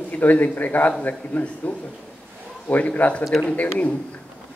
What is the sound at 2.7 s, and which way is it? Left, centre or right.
Speech, left.